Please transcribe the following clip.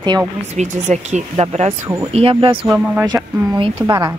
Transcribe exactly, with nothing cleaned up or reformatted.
Tem alguns vídeos aqui da Brasru e a Brasru é uma loja muito barata.